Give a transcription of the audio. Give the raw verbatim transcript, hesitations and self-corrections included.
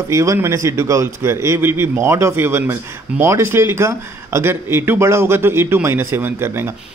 A one minus A two का whole square. A will be mod of A one minus, mod इसलिए लिखा, अगर ए to बड़ा होगा तो A two minus A one कर देंगे।